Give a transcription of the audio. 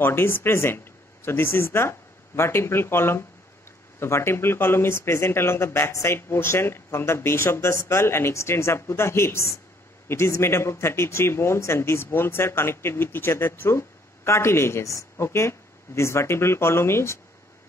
Cord is present. So this is the vertebral column. The vertebral column is present along the backside portion from the base of the skull and extends up to the hips. It is made up of 33 bones, and these bones are connected with each other through cartilages. Okay, this vertebral column is